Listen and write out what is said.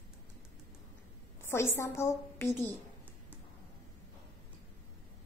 For example, BD.